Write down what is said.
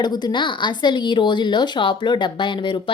అడుగుతున్నా, అసలు ఈ రోజుల్లో షాప్లో 70-80 రూపాయలు.